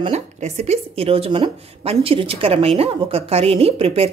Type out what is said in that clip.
మన రెసిపీస్. ఈరోజు మనం మంచి రుచికరమైన ఒక కర్రీని ప్రిపేర్